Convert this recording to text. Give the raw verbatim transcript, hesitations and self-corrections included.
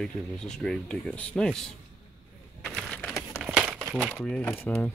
Versus Gravediggers. Nice. Cool creative, man.